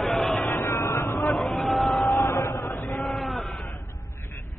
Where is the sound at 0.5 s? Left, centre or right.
Left.